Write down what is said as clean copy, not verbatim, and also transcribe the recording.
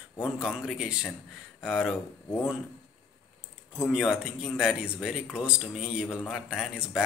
Own congregation or own whom you are thinking that is very close to me, he will not turn his back.